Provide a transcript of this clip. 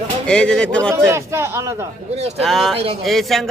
এই যে দেখতে পাচ্ছেন, এই।